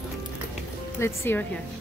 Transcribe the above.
Let's see her here.